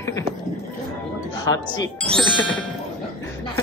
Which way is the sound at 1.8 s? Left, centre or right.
Centre.